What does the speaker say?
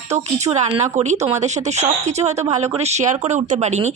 কিছু রান্না করি, তোমাদের সাথে সব কিছু হয়তো ভালো করে শেয়ার করে উঠতে পারিনি।